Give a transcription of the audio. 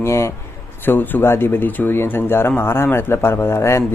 சுகாதிபதி சூரியன் சஞ்சாரம் 6ஆம் இடத்துல பார்ப்பதால்.